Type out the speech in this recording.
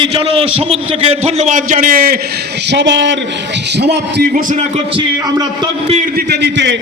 জনসমুদ্রকে ধন্যবাদ জানিয়ে সবার সমাপ্তি ঘোষণা করছি। আমরা তাকবীর দিতে দিতে।